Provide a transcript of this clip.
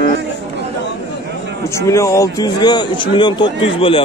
3 million 600 ga 3 million 900 bo'lyapti.